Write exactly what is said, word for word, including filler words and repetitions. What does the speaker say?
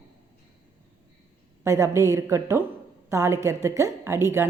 இப்போ இது அப்படியே இருக்கட்டும். தாளிக்கிறதுக்கு அடி கன.